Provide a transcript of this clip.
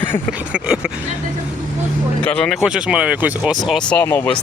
Каже, не хочеш мене в якусь Осану вести?